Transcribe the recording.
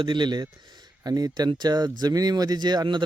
दिलेले आहेत आणि त्यांच्या जमिनीमध्ये जे अन्न.